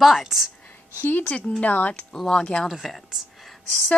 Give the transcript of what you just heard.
But he did not log out of it. So